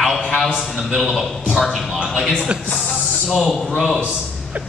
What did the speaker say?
Outhouse in the middle of a parking lot. Like, it's so gross.